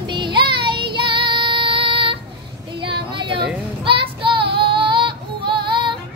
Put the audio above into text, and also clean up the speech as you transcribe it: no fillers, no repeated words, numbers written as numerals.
Biyaya. Kaya ngayong Pasko.